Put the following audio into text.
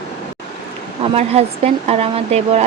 আমার হাজব্যান্ড আর আমার দেবর।